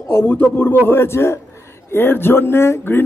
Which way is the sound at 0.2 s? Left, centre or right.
Left.